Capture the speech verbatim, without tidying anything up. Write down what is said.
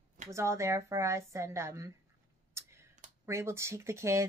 Was all there for us, and um, we're able to take the kids.